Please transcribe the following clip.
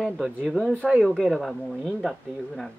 自分さえ良ければもういいんだっていうふうな。